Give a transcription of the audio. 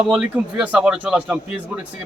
আসসালামু আলাইকুম ভিউয়ার্স, আবারও চলে আসলাম পিএস বুটিক্স থেকে।